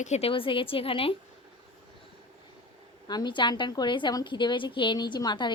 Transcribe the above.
খেতে বসে গেছি এখানে। আমি চান টান করে এসে এমন খিদে পেয়েছে, খেয়ে নিয়েছি। মাথার।